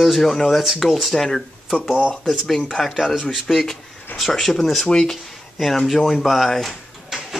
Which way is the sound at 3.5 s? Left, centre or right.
Centre.